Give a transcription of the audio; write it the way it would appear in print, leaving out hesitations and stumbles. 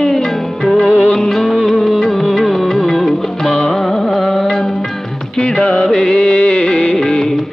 പോന്നു മാൻ കിടാവേ.